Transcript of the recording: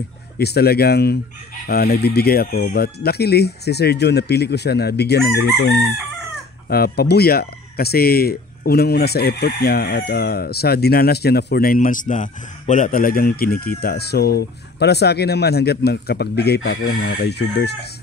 Is talagang nagbibigay ako. But luckily, si Sir John, napili ko siya na bigyan ng ganitong pabuya kasi unang-una sa effort niya at sa dinanas niya na for 9 months na wala talagang kinikita. So para sa akin naman, hanggat makapagbigay pa ako, mga ka-YouTubers.